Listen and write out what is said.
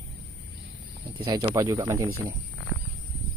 Nanti saya coba juga mancing di sini.